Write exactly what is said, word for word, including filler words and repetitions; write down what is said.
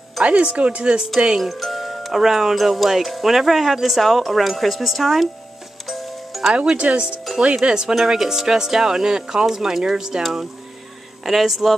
I just go to this thing around, uh, like, whenever I have this out around Christmas time, I would just play this whenever I get stressed out, and then it calms my nerves down. And I just love